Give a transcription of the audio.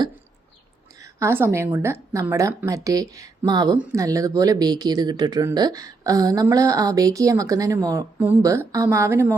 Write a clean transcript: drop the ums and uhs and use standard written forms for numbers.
ആ സമയം കൊണ്ട് നമ്മുടെ മറ്റേ മാവും നല്ലതുപോലെ ബേക്ക് ചെയ്ത് കിട്ടിയിട്ടുണ്ട്. നമ്മൾ ആ ബേക്ക് ചെയ്യാൻ വെക്കുന്നതിന് മുമ്പ് ആ മാവിന്.